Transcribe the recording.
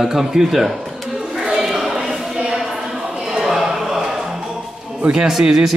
Computer. We can see this.